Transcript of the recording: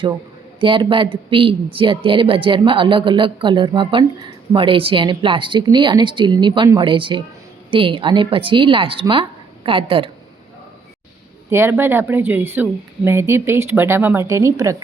ત્યારબાદ પીન, જે અત્યારે બજારમાં અલગ અલગ કલરમાં પણ મળે છે અને પ્લાસ્ટિકની અને સ્ટીલની પણ મળે છે તે, અને પછી લાસ્ટમાં કાતર. ત્યારબાદ આપણે જોઈશું મહેંદી પેસ્ટ બનાવવા માટેની પ્રક્રિયા.